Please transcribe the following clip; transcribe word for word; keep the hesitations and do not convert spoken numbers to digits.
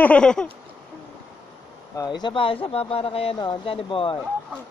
Oh, isa pa, isa pa para kay ano, Johnny Boy.